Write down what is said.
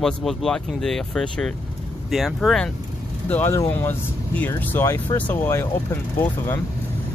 Was blocking the pressure damper, and the other one was here. So I first of all I opened both of them.